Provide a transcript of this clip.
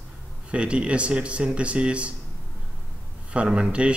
fatty acid synthesis, fermentation.